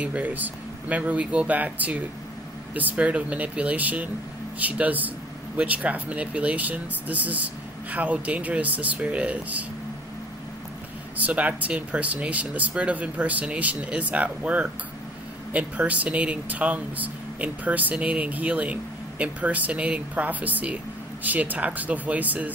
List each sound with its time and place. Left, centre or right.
0.0 s speech: centre
11.2 s speech: centre